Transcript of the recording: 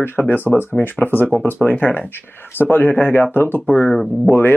De cabeça, basicamente, para fazer compras pela internet. Você pode recarregar tanto por boleto,